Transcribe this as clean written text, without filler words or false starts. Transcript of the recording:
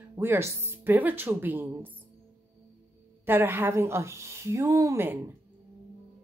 We are spiritual beings that are having a human